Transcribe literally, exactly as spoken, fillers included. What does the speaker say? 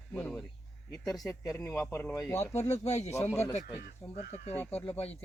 बरोबर आहे. इतर शेतकऱ्यांनी वापरलं पाहिजे का? वापरलंच पाहिजे, शंभर टक्के. वापरलंच पाहिजे. शंभर टक्के वापरलं पाहिजे.